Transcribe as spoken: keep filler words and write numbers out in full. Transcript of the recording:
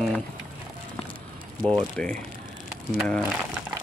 Bote na.